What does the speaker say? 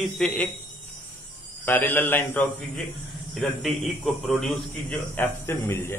से एक parallel line draw कीजिए, इधर DE को प्रोड्यूस कीजिए, F से मिल जाए।